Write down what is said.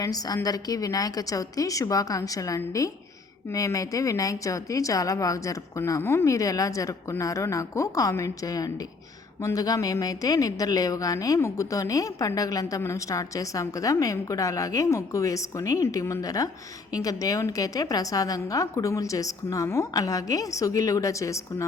Friends, అందరికీ వినాయక చవితి శుభాకాంక్షలు అండి. మేమైతే వినాయక చవితి చాలా బాగా జరుపుకున్నాము. మీరు ఎలా జరుపుకున్నారో నాకు కామెంట్ చేయండి. ముందుగా మేమైతే నిద్ర లేవగానే ముగ్గుతోనే పండగలంతా మనం స్టార్ట్ చేస్తాం కదా, మేము కూడా అలాగే ముగ్గు వేసుకుని ఇంటి ముందర ఇంకా దేవునికైతే ప్రసాదంగా కుడుములు చేసుకున్నాము. అలాగే సుగిళ్ళు కూడా చేసుకున్నాము.